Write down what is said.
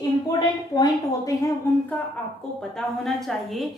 Important point होते हैं उनका आपको पता होना चाहिए।